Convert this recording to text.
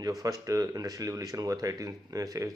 जो first industrial revolution हुआ था 18